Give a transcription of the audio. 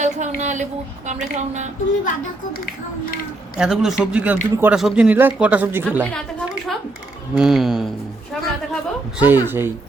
খাও না, লেবু কামড়ে খাও না। তুমি বাঁধাকপি খাও না। এতগুলো সবজি খেলাম, তুমি কটা সবজি নিলে? কটা সবজি খেলা? আমি রাতে খাবো সব। সব রাতে খাবো। সেই সেই।